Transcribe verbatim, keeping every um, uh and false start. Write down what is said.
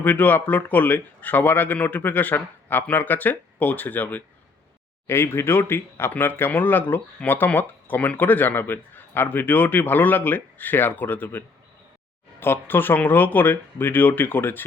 Video upload করলে সবার আগে নোটিফিকেশান আপনার কাছে পৌঁছে যাবে। এই ভিডিওটি আপনার কেমন লাগলো মতামত কমেন্ট করে জানাবেন, আর ভিডিওটি ভালো লাগলে শেয়ার করে দেবেন। তথ্য সংগ্রহ করে ভিডিওটি করেছি।